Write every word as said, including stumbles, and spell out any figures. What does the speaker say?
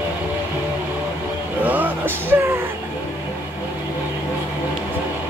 Oh, shit!